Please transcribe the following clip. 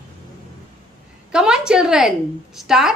Come on children, start.